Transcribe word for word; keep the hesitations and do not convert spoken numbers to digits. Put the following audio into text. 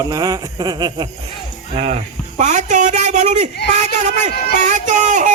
นะฮะ อ่าป๋าโจได้บอลลูกนี้ป๋าโจทำไมป๋าโจ.